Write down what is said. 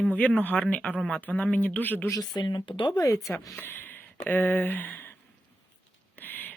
Неймовірно гарний аромат. Вона мені дуже-дуже сильно подобається.